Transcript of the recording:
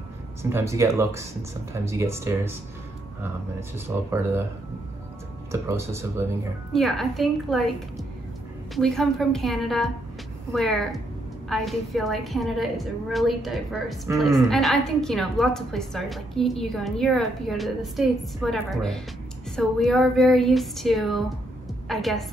Sometimes you get looks and sometimes you get stares, and it's just all part of the process of living here. Yeah, I think like we come from Canada, where I do feel like Canada is a really diverse place. And I think, you know, lots of places are like, you go in Europe, you go to the States, whatever. Right. So we are very used to, I guess,